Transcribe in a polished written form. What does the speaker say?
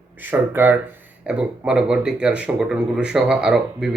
সরকার এবং মানবাধিকার সংগঠনগুলো সহ আরও বিভিন্ন।